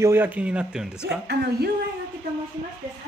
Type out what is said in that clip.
塩焼きになってるんですか？友愛焼きと申しまして。